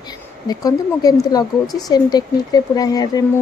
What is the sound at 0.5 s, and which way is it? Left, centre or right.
Speech, centre.